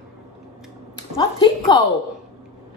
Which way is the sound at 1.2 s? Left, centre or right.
Centre.